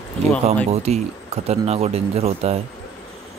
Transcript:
ये काम बहुत ही खतरनाक और डेंजर होता है।